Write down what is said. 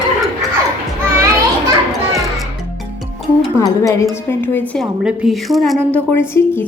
খুব ভালো অ্যারেঞ্জমেন্ট হয়েছে, আমরা ভীষণ আনন্দ করেছি।